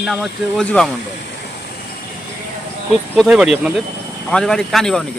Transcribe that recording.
নাম হচ্ছে অজিবা মণ্ডল। কোথায় বাড়ি আপনাদের? আমাদের বাড়ি কানিবাউনি।